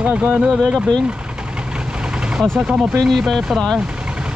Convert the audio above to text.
Så går jeg ned og vækker Bing. Og så kommer Bing i bagefter dig.